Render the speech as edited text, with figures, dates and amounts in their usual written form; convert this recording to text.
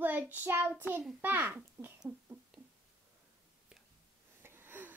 Shouted back.